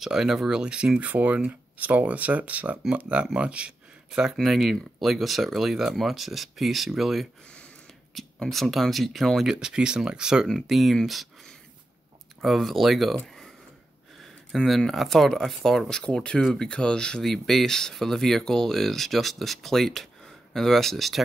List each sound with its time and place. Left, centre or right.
0.0 s speech: centre
4.4 s speech: centre
8.5 s speech: centre
10.5 s speech: centre
12.4 s speech: centre
14.5 s speech: centre